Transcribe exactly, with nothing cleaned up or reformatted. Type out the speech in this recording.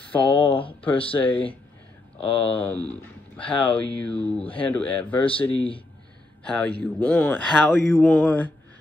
Fall per se, um, how you handle adversity, how you won, how you won.